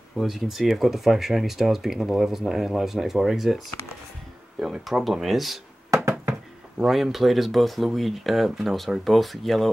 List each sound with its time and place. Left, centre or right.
0.2 s speech: centre
6.8 s speech: centre